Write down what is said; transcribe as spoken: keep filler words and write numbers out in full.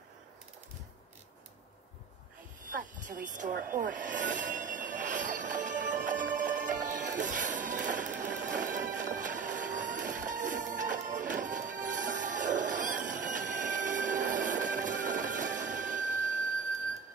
I fight to restore order.